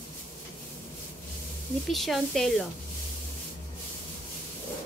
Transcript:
Nipis siya ang tela.